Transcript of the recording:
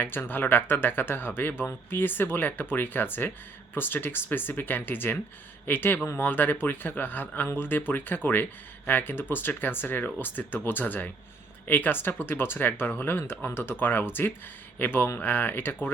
একজন ভালো ডাক্তার দেখাতে হবে এবং পিএসএ বলে একটা পরীক্ষা আছে, prostatic specific antigen, এইটা এবং মলদ্বারে পরীক্ষা, আঙ্গুল দিয়ে পরীক্ষা করে কিন্তু প্রোস্টেট ক্যান্সারের অস্তিত্ব বোঝা যায়। এই কাজটা প্রতি বছর একবার হলেও অন্তত করা উচিত এবং এটা করে।